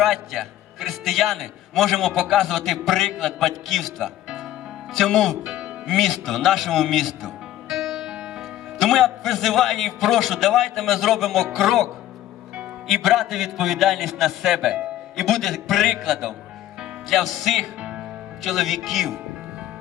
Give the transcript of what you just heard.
Браття, християни, можемо показувати приклад батьківства цьому місту, нашому місту. Тому я призиваю і прошу, давайте ми зробимо крок і брати відповідальність на себе, і бути прикладом для всіх чоловіків.